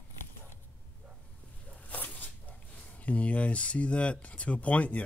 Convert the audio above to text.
Can you guys see that to a point? Yeah.